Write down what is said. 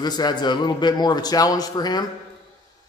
This adds a little bit more of a challenge for him.